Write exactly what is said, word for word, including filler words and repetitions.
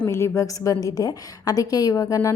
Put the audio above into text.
Mealybugs ಬಂದಿದೆ. ಅದಕ್ಕೆ ಇವಾಗ ನಾನು.